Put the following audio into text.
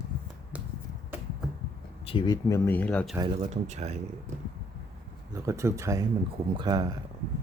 ชีวิตมันมีให้เราใช้เราก็ต้องใช้ เราก็ต้องใช้ให้มันคุ้มค่า